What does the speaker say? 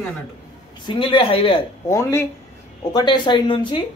అన్నట్టు. Single way highway అది. Only ఒకటే సైడ్ నుంచి.